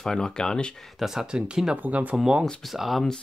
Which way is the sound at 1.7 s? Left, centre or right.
Right.